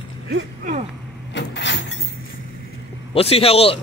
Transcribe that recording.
Let's see how